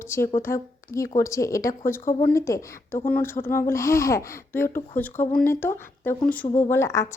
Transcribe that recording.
কোথায় কী করছে এটা খোঁজ খবর নিতে? তখন ওর ছোটো মা বলে, হ্যাঁ হ্যাঁ, তুই একটু খোঁজ খবর নে তো। তখন শুভ বলে, আচ্ছা।